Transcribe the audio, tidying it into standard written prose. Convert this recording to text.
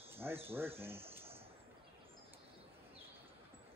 Nice work, man.